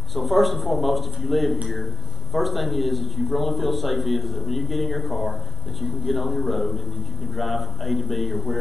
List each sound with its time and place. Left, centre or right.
0.1 s a man's voice: centre